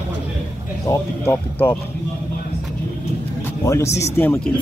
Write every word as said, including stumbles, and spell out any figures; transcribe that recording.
Top, top, top. Olha o sistema que ele